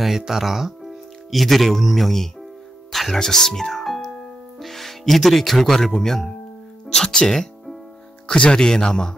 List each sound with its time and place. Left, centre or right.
0.3 s speech: centre
2.9 s music: centre
3.2 s speech: centre